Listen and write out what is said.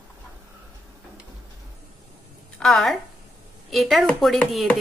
আর এটার উপরে দিয়ে